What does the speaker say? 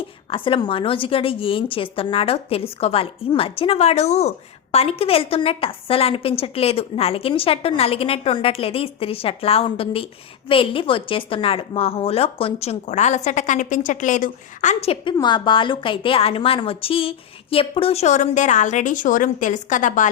అసలు మనోజ్ గడు ఏం చేస్తున్నాడో తెలుసుకోవాలి. ఈ మధ్యన వాడు పనికి వెళ్తున్నట్టు అస్సలు అనిపించట్లేదు. నలిగిన షర్టు నలిగినట్టు ఉండట్లేదు, ఇస్త్రీ షర్ట్లా ఉంటుంది. వెళ్ళి వచ్చేస్తున్నాడు, మొహంలో కొంచెం కూడా అలసట కనిపించట్లేదు అని చెప్పి మా బాలుకైతే అనుమానం వచ్చి, ఎప్పుడు షోరూమ్ దగ్గర ఆల్రెడీ షోరూమ్ తెలుసు కదా బాలు.